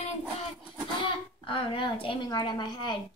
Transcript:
Oh no, it's aiming right at my head.